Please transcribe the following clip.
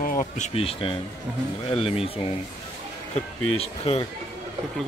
65'ten, 50 ming so'm, 45, 40, 40.